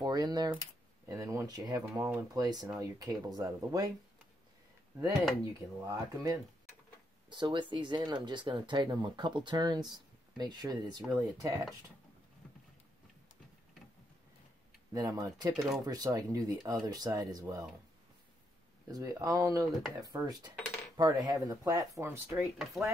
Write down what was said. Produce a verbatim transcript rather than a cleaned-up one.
Four in there, and then once you have them all in place and all your cables out of the way, then you can lock them in. So with these in, I'm just gonna tighten them a couple turns, make sure that it's really attached. Then I'm gonna tip it over so I can do the other side as well. Because we all know that that first part of having the platform straight and flat